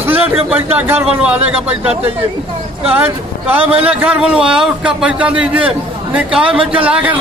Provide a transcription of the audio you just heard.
Slate का पैसा, घर बनवाने का पैसा चाहिए। कहा मैंने घर बनवाया उसका पैसा दीजिए, नहीं कहा मैं चला के।